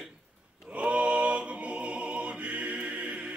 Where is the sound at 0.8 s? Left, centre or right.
Right.